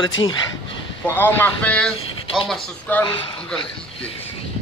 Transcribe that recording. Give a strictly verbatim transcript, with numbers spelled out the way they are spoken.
The team. For all my fans, all my subscribers, I'm gonna eat this.